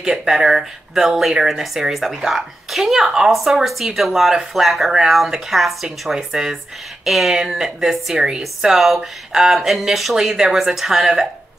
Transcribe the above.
Get better the later in the series that we got. Kenya also received a lot of flack around the casting choices in this series. So initially there was a ton of